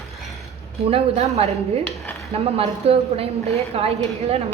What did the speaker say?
உணவு தான் மருந்து. நம்ம மருத்துவ குணமுடைய காய்கறிகளை நம்ம.